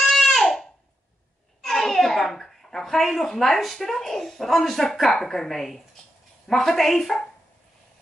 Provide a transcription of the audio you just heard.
Op de bank. Nou, ga je nog luisteren? Want anders dan kap ik ermee. Mag het even?